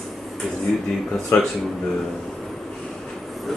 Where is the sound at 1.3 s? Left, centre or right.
Left.